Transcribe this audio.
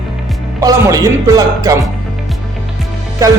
பழமொழியின் விளக்கம்.